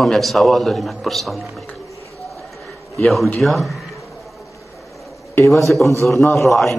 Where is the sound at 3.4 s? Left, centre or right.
Centre.